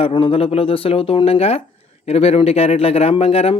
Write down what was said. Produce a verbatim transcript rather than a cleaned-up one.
రెండు వందల రూపాయల దశలు అవుతూ ఉండగా, ఇరవై రెండు క్యారెట్ల గ్రామ్ బంగారం.